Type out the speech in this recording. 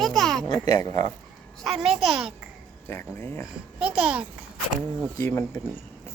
ไม่แตก ไม่แตกเหรอ ใช่ไม่แตก แตกไหมอ่ะ ไม่แตก เออเมื่อกี้มันเป็น